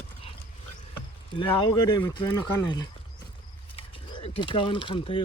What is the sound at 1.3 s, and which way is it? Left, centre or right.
Speech, centre.